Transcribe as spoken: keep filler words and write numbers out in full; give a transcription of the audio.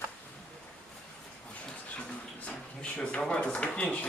Ну що, давайте закінчуємо.